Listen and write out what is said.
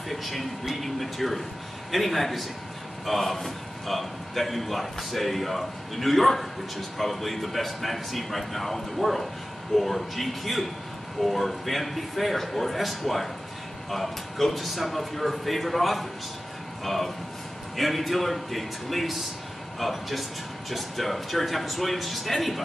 Fiction reading material. Any magazine that you like, say The New Yorker, which is probably the best magazine right now in the world, or GQ, or Vanity Fair, or Esquire. Go to some of your favorite authors, Annie Dillard, Gay Talese, Terry Tempest Williams, just anybody.